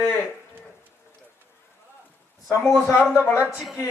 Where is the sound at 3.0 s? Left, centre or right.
Centre.